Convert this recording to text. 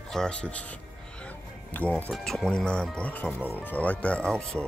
Classics going for 29 bucks on those. I like that outsole.